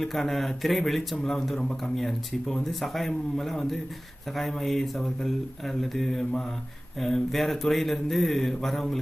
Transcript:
திரை வெளிச்சம்லாம் வந்து ரொம்ப கம்மியாக இருந்துச்சு. இப்போ வந்து சகாயமெல்லாம் வந்து சகாயம் ஐஏஎஸ் அவர்கள் அல்லது வேறு துறையிலேருந்து வரவங்களுக்கு.